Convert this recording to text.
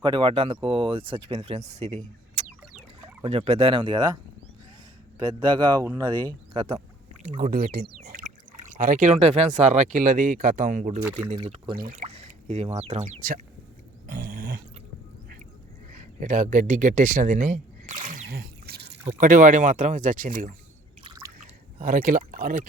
ఒకటి పడ్డందుకు చచ్చిపోయింది ఫ్రెండ్స్. ఇది కొంచెం పెద్దగానే ఉంది కదా, పెద్దగా ఉన్నది. కథం గుడ్డు పెట్టింది. అరకిలో ఉంటాయి ఫ్రెండ్స్, అరకిలోది కథం గుడ్డు పెట్టింది చుట్టుకొని. ఇది మాత్రం ఇక్కడ గడ్డి గట్టేసిన దీన్ని. ఒక్కటి వాడి మాత్రం ఇది చచ్చింది. అరకిలో.